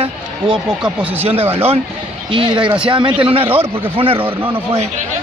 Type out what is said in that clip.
Hubo poca posesión de balón y desgraciadamente en un error, porque fue un error, no fue.